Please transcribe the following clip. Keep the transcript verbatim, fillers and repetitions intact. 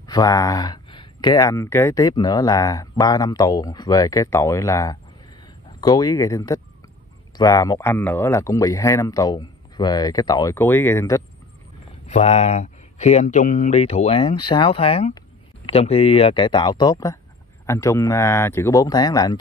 Và cái anh kế tiếp nữa là ba năm tù về cái tội là cố ý gây thương tích. Và một anh nữa là cũng bị hai năm tù về cái tội cố ý gây thương tích. Và khi anh Trung đi thụ án sáu tháng, trong khi cải tạo tốt đó, anh Trung chỉ có bốn tháng là anh.